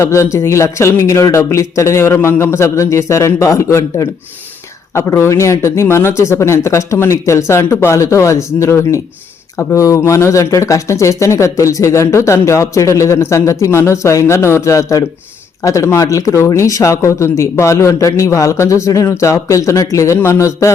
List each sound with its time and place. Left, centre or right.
0.0 s speech: left
20.1 s speech: left